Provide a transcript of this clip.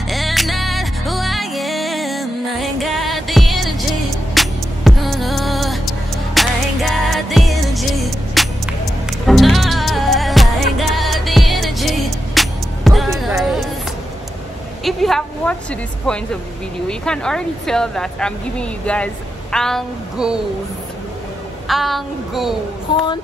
And not who I am. I ain't got the energy. No, no, I ain't got the energy. No, I ain't got the energy. Okay guys, if you have watched to this point of the video, you can already tell that I'm giving you guys angles. Angles.